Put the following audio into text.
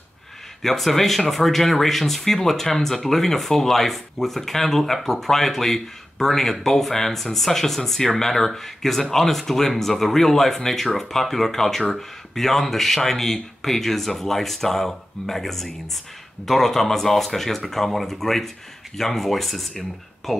The observation of her generation's feeble attempts at living a full life with the candle appropriately burning at both ends in such a sincere manner gives an honest glimpse of the real-life nature of popular culture beyond the shiny pages of lifestyle magazines. Dorota Massalska, she has become one of the great young voices in Polish.